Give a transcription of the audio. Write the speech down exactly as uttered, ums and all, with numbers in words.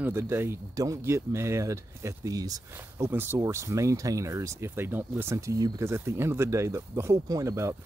End of the day, don't get mad at these open source maintainers if they don't listen to you, because at the end of the day, the, the whole point about